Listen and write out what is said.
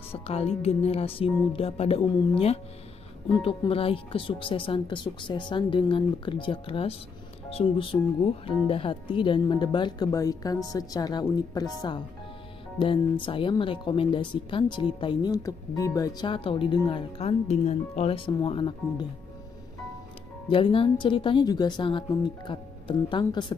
Sekali generasi muda pada umumnya untuk meraih kesuksesan-kesuksesan dengan bekerja keras, sungguh-sungguh, rendah hati, dan menebar kebaikan secara universal. Dan saya merekomendasikan cerita ini untuk dibaca atau didengarkan oleh semua anak muda. Jalinan ceritanya juga sangat memikat tentang